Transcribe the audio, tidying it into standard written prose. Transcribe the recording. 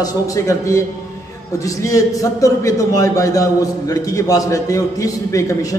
शौक से करती है और जिसलिए 70 रुपये तो माई बायदा वो लड़की के पास रहते हैं और 30 रुपये कमीशन।